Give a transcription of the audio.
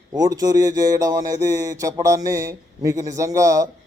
Vote చోరీ చేయడం అనేది చెప్పడాన్ని మీకు నిజంగా.